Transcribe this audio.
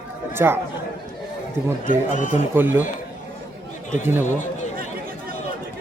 চা ইতিমধ্যে আবেদন করলো, দেখে নেব।